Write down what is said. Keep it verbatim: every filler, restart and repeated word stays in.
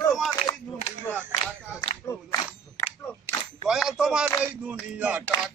তোমার এই দুনিয়া টাকা। দয়াল তোমার এই দুনিয়া টাকা।